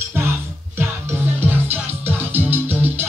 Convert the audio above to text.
Tas, tas, tas, tas, tas.